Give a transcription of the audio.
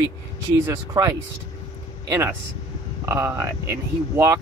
Jesus Christ in us. And he walks.